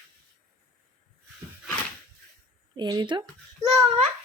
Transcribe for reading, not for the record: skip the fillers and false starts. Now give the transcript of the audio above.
ಏನಿದು?